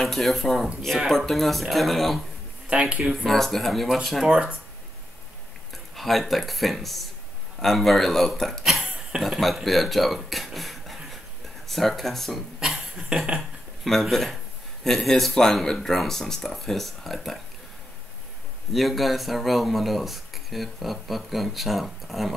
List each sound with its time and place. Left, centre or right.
0.0 s speech: centre
2.7 s speech: right
3.3 s speech: centre
4.2 s speech: centre
5.9 s speech: centre
8.6 s cough: centre
9.2 s speech: centre
12.5 s cough: centre
13.4 s speech: centre
18.7 s speech: centre